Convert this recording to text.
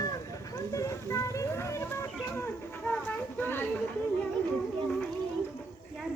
29 তারিখ নির্বাচন, সবাই।